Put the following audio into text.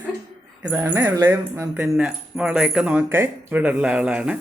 ഇതാണ് ഇവളെ പിന്നെ മോളെയൊക്കെ നോക്കാൻ ഇവിടെ ഉള്ള ആളാണ്.